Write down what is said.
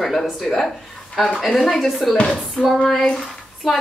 Won't let us do that. And then they just sort of let it slide.